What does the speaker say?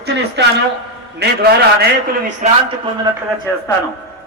ఇస్తాను, నీ ద్వారా అనేకులు విశ్రాంతి పొందినట్లుగా చేస్తాను.